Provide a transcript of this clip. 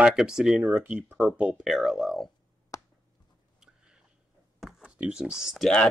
Black Obsidian rookie purple parallel. Let's do some stat.